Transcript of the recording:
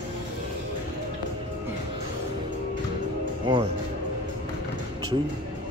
1, 2.